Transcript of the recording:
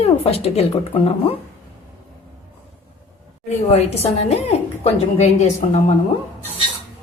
First గిలకొట్టుకున్నాము. ఈ white సన్నని కొంచెం గ్రైండ్ చేసుకున్నాం మనము.